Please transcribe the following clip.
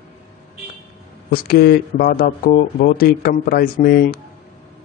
उसके बाद आपको बहुत ही कम प्राइस में।